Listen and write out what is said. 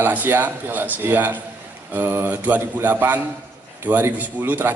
Asia. Piala Asia. Ya, 2008, 2010 terakhir.